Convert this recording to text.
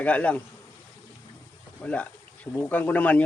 Lang. Wala. Subukan ko naman.